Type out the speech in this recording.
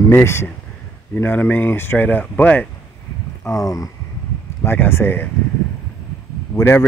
Mission. You know what I mean? Straight up. But, like I said, whatever.